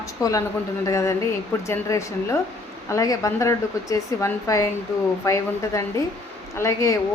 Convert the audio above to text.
మార్చుకోవాలనుకుంటున్నారు కదండి ఇప్పుడు జనరేషన్లో. అలాగే బందర్ రోడ్డుకు వచ్చేసి 1.5 ఉంటుందండి. అలాగే.